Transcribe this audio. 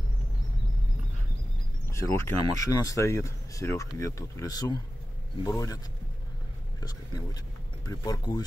Сережкина машина стоит. Сережка где-то тут в лесу бродит. Сейчас как-нибудь припаркуюсь.